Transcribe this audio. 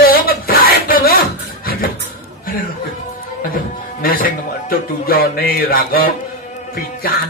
Ngegaib dong, oh. Aduh, aduh, aduh. Aduh, né sing tetujoné raga pican.